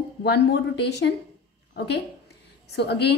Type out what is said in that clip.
One more rotation. Okay, so again.